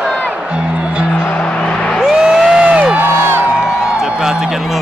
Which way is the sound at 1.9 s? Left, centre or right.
Centre.